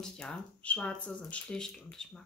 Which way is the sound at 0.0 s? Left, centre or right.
Centre.